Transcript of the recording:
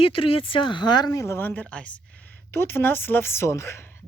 Вітрюється гарний Lavender Ice. Тут в нас Love Song.